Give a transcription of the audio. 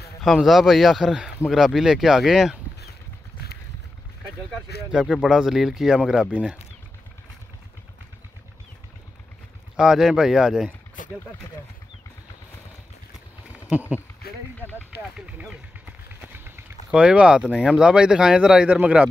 हमज़ा भाई आखिर मगराबी लेके आ गए हैं, जबकि बड़ा जलील किया मगराबी ने। आ जाएं भाई, आ जाएं। कोई बात नहीं। हमज़ा भाई दिखाएं ज़रा इधर मगराबी।